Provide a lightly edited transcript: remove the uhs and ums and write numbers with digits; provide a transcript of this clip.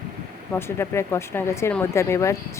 মশলাটা প্রায় কষানো গেছে। এর মধ্যে আমি এবার